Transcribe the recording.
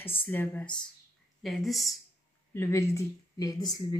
حس لاباس. العدس البلدي، العدس البلدي.